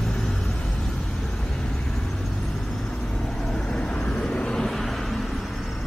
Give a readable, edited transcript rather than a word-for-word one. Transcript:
(no speech)